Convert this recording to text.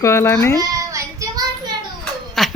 కోవాలని. మంచిగా మాట్లాడు.